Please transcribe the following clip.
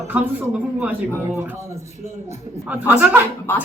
감수성도 풍부하시고. 아, 나 싫어하는. 아, 과장님.